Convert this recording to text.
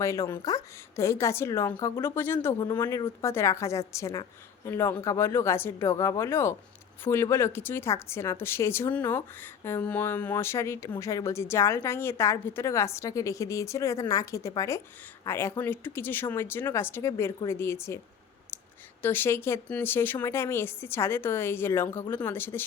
লঙ্কা। তো এই গাছের লঙ্কাগুলো পর্যন্ত হনুমানের উৎপাতে রাখা যাচ্ছে না। লঙ্কা বলো, গাছের ডগা বলো, ফুল বলো, কিছুই থাকছে না। তো সেই জন্য মশারি মশারি বলছি, জাল টাঙিয়ে তার ভেতরে গাছটাকে রেখে দিয়েছিল যাতে না খেতে পারে। আর এখন একটু কিছু সময়ের জন্য গাছটাকে বের করে দিয়েছে। তো সেই সময়টায় আমি এসেছি ছাদে। তো এই যে লঙ্কাগুলো তোমাদের সাথে।